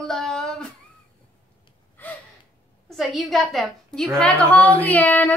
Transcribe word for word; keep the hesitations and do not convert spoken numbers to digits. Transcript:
Love. So you've got them. You've had the whole Leanna.